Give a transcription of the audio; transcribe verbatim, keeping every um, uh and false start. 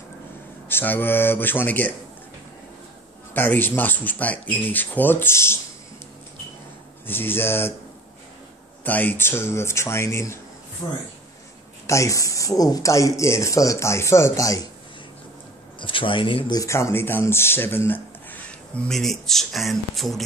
So uh, we're trying to get Barry's muscles back in his quads. This is uh, day two of training. Three. Day four, day, yeah, the third day, third day of training. We've currently done seven minutes and forty.